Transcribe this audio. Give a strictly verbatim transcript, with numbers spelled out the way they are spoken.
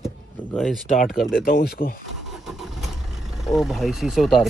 तो guys start कर देता हूँ इसको। ओ भाई शीशे उतार।